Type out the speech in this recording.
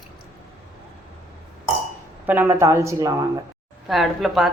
இப்போ நம்ம தாளிச்சிக்கலாம் வாங்க. இப்போ அடுப்பில்.